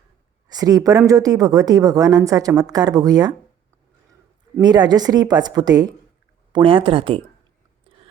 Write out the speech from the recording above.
श्री परमज्योती भगवती भगवानांचा चमत्कार बघूया. मी राजश्री पाचपुते, पुण्यात राहते.